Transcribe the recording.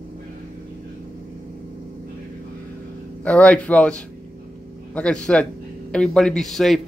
All right, fellas. Like I said, everybody be safe.